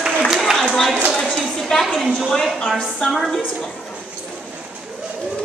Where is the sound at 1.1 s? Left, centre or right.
Centre.